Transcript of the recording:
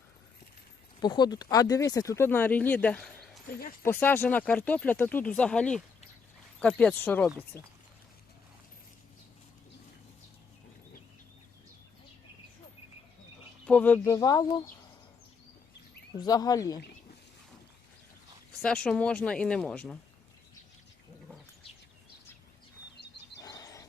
Походу, а дивися, тут на рілі, де посаджена картопля, та тут взагалі капець, що робиться. Повибивало взагалі. Все, що можна і не можна.